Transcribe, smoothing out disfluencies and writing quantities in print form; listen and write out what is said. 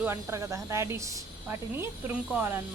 అంటారు కదా, రాడిష్, వాటిని తురుముకోవాలన్నమాట.